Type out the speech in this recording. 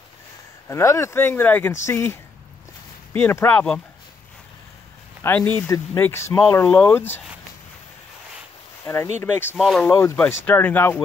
Another thing that I can see being a problem, I need to make smaller loads, and I need to make smaller loads by starting out